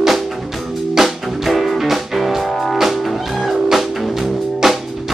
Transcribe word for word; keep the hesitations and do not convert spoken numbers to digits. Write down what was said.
(no speech)